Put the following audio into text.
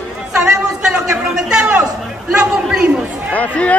Sabemos que lo que prometemos, lo cumplimos. Así es.